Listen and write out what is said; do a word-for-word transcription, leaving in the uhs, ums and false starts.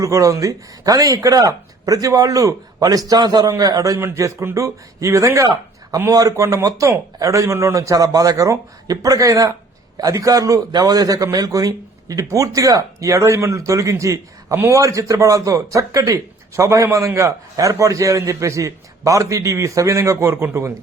కూడా ఉంది. కానీ ఇక్కడ ప్రతి వాళ్ళు వాళ్ళ ఇష్టానుసారంగా అడ్వర్టైజ్మెంట్ చేసుకుంటూ ఈ విధంగా అమ్మవారి కొండ మొత్తం అడ్వర్టైజ్మెంట్ ఉండడం చాలా బాధాకరం. ఇప్పటికైనా అధికారులు, దేవాదాయ శాఖ మేల్కొని ఇటు పూర్తిగా ఈ అడ్వర్టైజ్మెంట్లు తొలగించి అమ్మవారి చిత్రపటాలతో చక్కటి శోభాయమానంగా ఏర్పాటు చేయాలని చెప్పేసి భారతీ టీవీ సవినయంగా కోరుకుంటూ ఉంది.